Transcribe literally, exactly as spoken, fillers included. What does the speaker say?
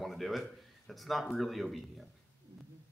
Want to do it. That's not really obedient.